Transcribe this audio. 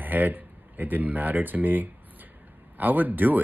Head, it didn't matter to me, I would do